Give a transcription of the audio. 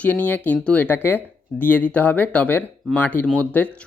নিয়ে কিন্তু এটাকে দিয়ে দিতে হবে টবের মাটির মধ্যে।